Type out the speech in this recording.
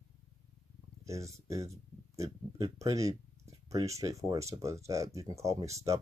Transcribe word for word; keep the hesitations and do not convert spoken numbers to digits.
Is is it, it pretty pretty straightforward, simple as that. You can call me stubborn.